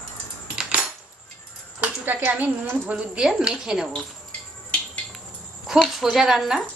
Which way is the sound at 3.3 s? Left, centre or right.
Centre.